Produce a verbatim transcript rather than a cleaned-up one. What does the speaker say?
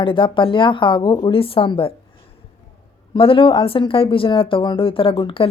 ಮಾಡಿದ ಪಲ್ಯ ಹಾಗೂ ಹುಳಿ ಸಾಂಬಾರು. ಮೊದಲು ಹಲಸಿನಕಾಯಿ ಬೀಜನ ತೊಗೊಂಡು ಈ ಥರ ಗುಂಡ್ಕಲ್.